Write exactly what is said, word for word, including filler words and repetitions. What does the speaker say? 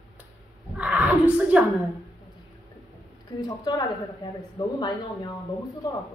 아주 쓰지 않아요. 맞아요. 그, 그 적절하게 저희가 배합을 했어요. 너무 많이 넣으면 너무 쓰더라고요.